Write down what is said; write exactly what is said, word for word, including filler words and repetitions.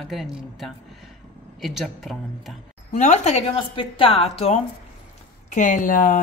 Granita è già pronta. Una volta che abbiamo aspettato che il